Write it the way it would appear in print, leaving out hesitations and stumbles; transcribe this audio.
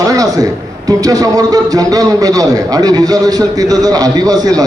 कारण असे, तुमच्या समोर जर जनरल उमेदवार आहे आणि रिझर्वेशन तिथं जर आदिवासीला.